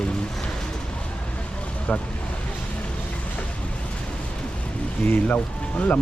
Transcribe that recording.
Kat ilaw. Ang.